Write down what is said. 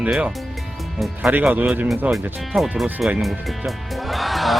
인데요. 다리가 놓여지면서 이제 차 타고 들어올 수가 있는 곳이겠죠.